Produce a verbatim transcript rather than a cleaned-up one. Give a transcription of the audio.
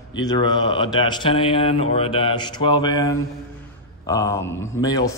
Either a, a dash ten A N or a dash twelve A N, um, male.